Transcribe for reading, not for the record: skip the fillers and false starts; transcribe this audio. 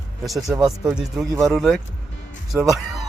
Jeszcze trzeba spełnić drugi warunek. Trzeba.